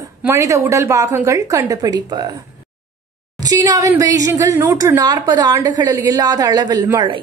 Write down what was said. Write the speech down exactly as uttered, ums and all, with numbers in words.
மனித உடல் பாகங்கள் கண்டுபிடிப்பு. சீனாவின் பெய்ஜிங்கில் நூற்று நாற்பது ஆண்டுகளில் இல்லாத அளவில் மழை.